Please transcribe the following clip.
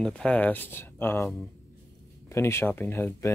In the past, penny shopping has been.